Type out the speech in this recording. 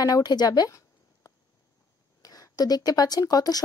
ফেনা উঠে যাবে। তো দেখতে পাচ্ছেন কত।